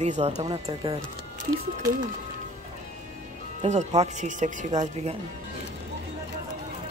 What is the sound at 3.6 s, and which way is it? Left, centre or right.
Speech, right.